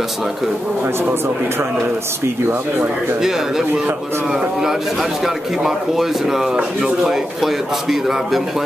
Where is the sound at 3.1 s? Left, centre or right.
Centre.